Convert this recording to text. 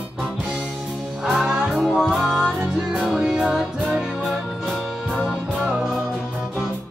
I don't wanna do your dirty work no more.